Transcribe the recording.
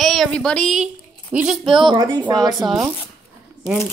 Hey everybody, we just built Wildstyle. And